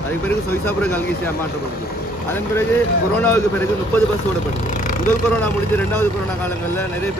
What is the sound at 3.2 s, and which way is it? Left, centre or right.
Speech, centre.